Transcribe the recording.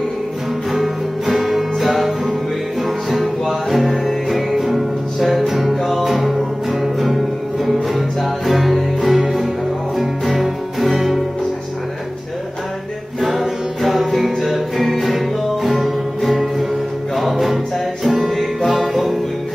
จับมือฉันไว้ ฉันก็อบอุ่นหัวใจ แล้วก็ ช้าๆนะเธออาจเหน็บหนาวทุกคราวที่เจอคลื่นลม ก็ห่มใจฉันด้วยความอบอุ่น